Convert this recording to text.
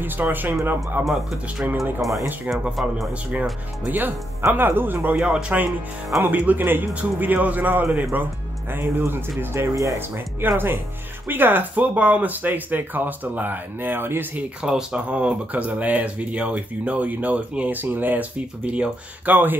He starts streaming, I might put the streaming link on my Instagram. Go follow me on Instagram. But yeah, I'm not losing, bro. Y'all train me. I'm gonna be looking at YouTube videos and all of that, bro. I ain't losing to this Jay Reacts, man. You know what I'm saying? We got football mistakes that cost a lot. Now, this hit close to home because of last video. If you know, you know. If you ain't seen last FIFA video, go ahead.